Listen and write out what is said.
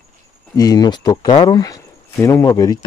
Y nos tocaron. Mira un baberito.